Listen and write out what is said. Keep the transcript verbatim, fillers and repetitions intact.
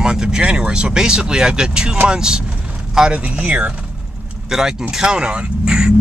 Month of January. So basically, I've got two months out of the year that I can count on.